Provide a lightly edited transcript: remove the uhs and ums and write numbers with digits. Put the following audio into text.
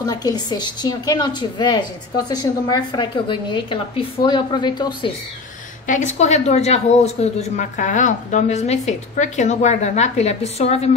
Naquele cestinho, quem não tiver, gente, que é o cestinho do Marfry que eu ganhei, que ela pifou e eu aproveitei o cesto. Pega escorredor de arroz, escorredor de macarrão, que dá o mesmo efeito. Porque no guardanapo ele absorve,